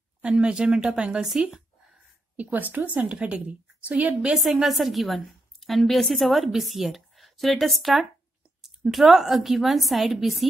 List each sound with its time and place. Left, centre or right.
0.2 s speech: centre
2.3 s a woman's voice: right
4.6 s a woman's voice: centre